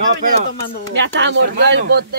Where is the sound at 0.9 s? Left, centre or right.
Right.